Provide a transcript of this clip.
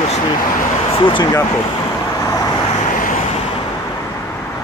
Fruiting apple.